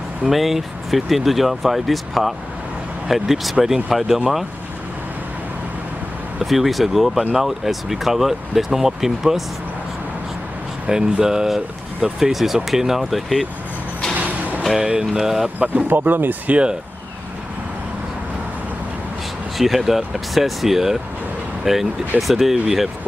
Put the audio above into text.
May 15, 2015, this park had deep spreading pyoderma a few weeks ago, but now it's recovered. There's no more pimples, and the face is okay now, the head. And but the problem is here. She had an abscess here, and yesterday we have